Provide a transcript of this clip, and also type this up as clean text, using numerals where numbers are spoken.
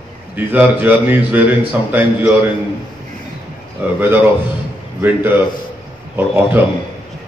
These are journeys wherein sometimes you are in weather of winter or autumn.